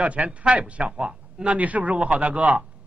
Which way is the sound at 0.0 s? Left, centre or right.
Right.